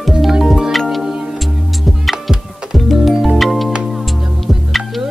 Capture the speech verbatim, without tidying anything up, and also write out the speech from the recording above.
Looks like it's nice in here. The moment of truth.